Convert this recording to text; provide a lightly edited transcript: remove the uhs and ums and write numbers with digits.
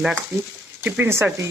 लागते टिफिनसाठी.